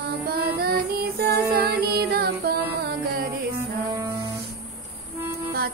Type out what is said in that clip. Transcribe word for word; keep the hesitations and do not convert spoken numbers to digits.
प ध नि सा सा नि ध प म ग रे सा।